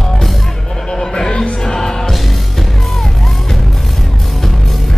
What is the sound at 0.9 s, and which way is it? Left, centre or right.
Music, centre.